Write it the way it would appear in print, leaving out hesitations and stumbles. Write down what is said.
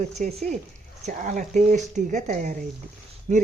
వచ్చేసి చాలా టేస్టీగా తయారైద్ది. మీరు.